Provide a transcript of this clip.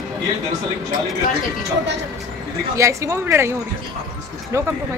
ये दरअसल एक जाले में ये आइसक्रीमों में भी लड़ाई हो रही है, नो कम्प्रोमाइज।